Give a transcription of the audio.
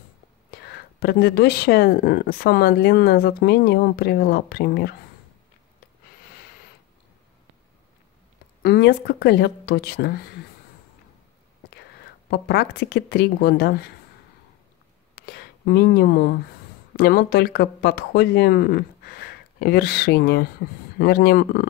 Предыдущее, самое длинное затмение, я вам привела пример. Несколько лет точно. По практике 3 года. Минимум. И мы только подходим к вершине. Вернее,